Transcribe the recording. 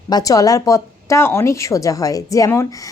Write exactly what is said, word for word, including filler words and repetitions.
বা চলার পথটা অনেক সোজা হয়। যেমন।